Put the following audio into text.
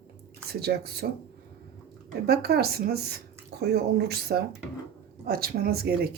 Sıcak su. Bakarsınız koyu olursa açmanız gerekir.